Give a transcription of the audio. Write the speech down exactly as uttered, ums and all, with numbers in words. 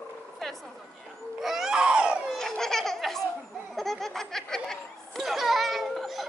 再送送你啊！再送。送。